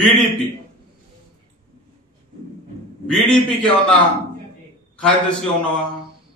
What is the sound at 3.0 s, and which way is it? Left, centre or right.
Speech, centre.